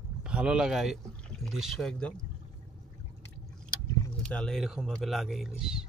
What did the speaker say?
ভালো লাগা দৃশ্য একদম, জালে এরকম ভাবে লাগে ইলিশ।